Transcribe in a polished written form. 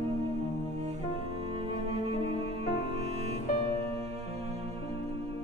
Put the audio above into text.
(no speech)